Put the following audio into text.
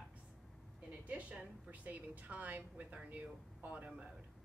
In addition, we're saving time with our new auto mode.